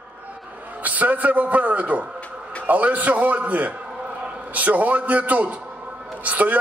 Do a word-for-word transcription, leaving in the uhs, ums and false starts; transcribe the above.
Все це попереду. Але сьогодні, сьогодні тут стоять.